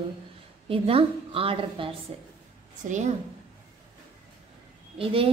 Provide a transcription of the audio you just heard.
இதுதான் ஆர்டர் பேர்ஸு, சரியா? இதே.